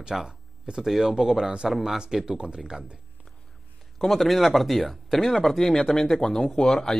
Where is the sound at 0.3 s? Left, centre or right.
Right.